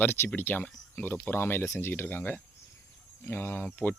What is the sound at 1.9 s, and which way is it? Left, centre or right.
Speech, left.